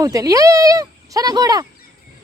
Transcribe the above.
ये ये ये सोना घोडा.